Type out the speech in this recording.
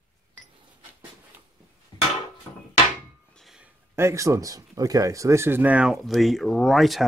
Excellent. Okay, so this is now the right-hand